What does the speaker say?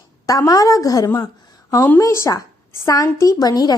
તમારા ઘરમાં હંમેશા શાંતિ બની રહે.